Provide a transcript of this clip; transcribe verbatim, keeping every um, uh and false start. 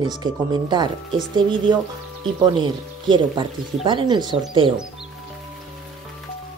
Tienes que comentar este vídeo y poner quiero participar en el sorteo.